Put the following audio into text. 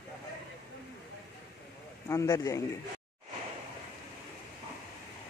अंदर जाएंगे।